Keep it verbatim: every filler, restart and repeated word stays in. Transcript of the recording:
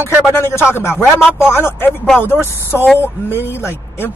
Don't care about nothing you're talking about. Grab my phone. I know every, bro, there were so many like